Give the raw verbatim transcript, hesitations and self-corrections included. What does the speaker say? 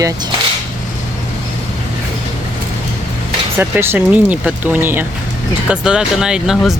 Це пише міні-петунія. Така здалека навіть на гвоздику.